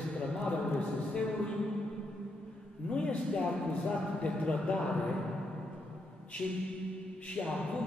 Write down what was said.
Destrămarea URSS-ului, nu este acuzat de trădare, ci și acum.